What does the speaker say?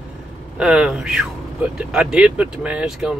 But I did put the mask on.